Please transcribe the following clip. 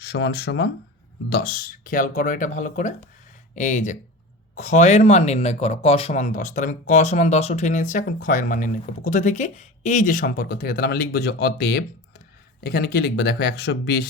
সমান সমান 10। খেয়াল করো এটা ভালো করে। এই যে ক্ষয়ের মান নির্ণয় করো, ক সমান 10। তাহলে আমি ক সমান 10 উঠিয়ে নিয়েছি, এখন ক্ষয়ের মান নির্ণয় করবো কোথা থেকে? এই যে সম্পর্ক থেকে। তাহলে আমরা লিখবো যে অতএব এখানে কি লিখবে দেখো, 120।